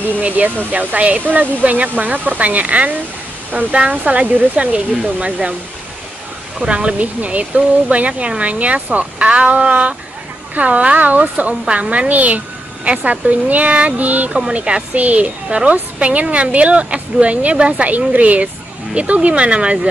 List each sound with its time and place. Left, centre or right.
0.7 s a woman's voice: right
6.6 s a woman's voice: right
17.9 s a woman's voice: right